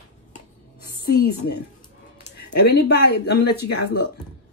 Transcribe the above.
Seasoning. If anybody, I'm gonna let you guys look.